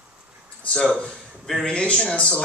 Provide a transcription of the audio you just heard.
So, variation and selection.